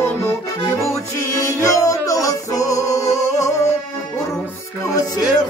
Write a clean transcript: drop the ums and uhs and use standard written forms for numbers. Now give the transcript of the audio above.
Певучий ее голосок. У русского сердца.